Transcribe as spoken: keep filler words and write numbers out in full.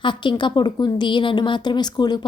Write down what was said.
అక్క ఇంకా పడుకుంది, నన్ను మాత్రమే స్కూల్కి.